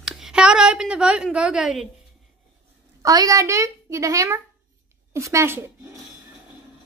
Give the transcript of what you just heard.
How to open the vote and go goated. All you gotta do, get the hammer and smash it.